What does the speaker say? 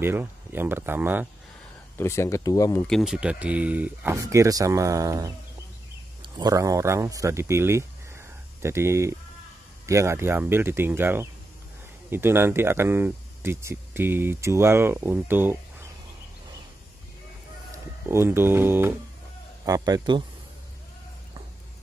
Yang pertama, terus yang kedua mungkin sudah diafkir sama orang-orang, sudah dipilih, jadi dia nggak diambil, ditinggal. Itu nanti akan dijual untuk apa itu?